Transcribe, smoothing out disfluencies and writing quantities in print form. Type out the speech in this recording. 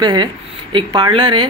पे है, एक पार्लर है।